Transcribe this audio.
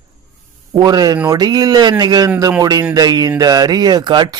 ஒரு நொடியிலே நிகழ்ந்து முடிந்த இந்த அரிய காட்சி.